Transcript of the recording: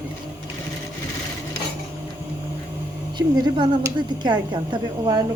Şimdi ribanımızı dikerken tabi overlock.